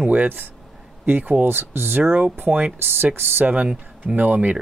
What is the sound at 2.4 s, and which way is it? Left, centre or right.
Speech, right.